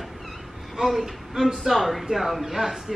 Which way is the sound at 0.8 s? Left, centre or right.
Centre.